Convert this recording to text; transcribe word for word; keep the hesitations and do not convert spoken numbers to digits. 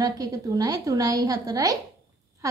එක තුනයි, තුනයි හතරයි.